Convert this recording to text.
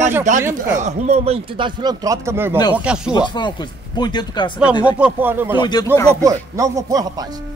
Caridade, arruma uma entidade filantrópica, meu irmão. Não, qual que é a sua? Vou te falar uma coisa. Põe dentro do carro essa cadeira. Não, não vou pôr porra nenhuma. Põe dentro do carro. Não vou pôr, não vou pôr, rapaz.